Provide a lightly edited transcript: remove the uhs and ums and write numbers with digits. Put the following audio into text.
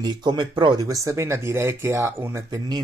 Quindi come pro di questa penna direi che ha un pennino.